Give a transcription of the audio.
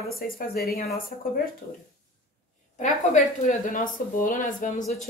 Vocês fazerem a nossa cobertura. Para a cobertura do nosso bolo, nós vamos utilizar